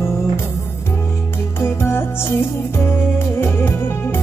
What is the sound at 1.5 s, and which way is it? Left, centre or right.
Music, left.